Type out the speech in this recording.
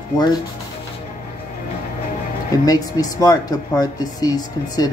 Word. It makes me smart to part the seas consider.